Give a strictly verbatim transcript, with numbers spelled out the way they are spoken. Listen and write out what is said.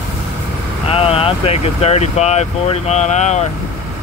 I don't know, I'm thinking thirty-five, forty mile an hour.